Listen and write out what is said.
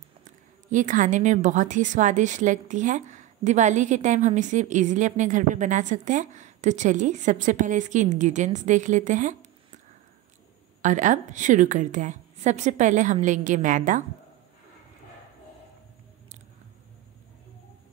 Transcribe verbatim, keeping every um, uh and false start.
ये खाने में बहुत ही स्वादिष्ट लगती है। दिवाली के टाइम हम इसे इजीली अपने घर पे बना सकते हैं। तो चलिए सबसे पहले इसकी इंग्रेडिएंट्स देख लेते हैं और अब शुरू करते हैं। सबसे पहले हम लेंगे मैदा।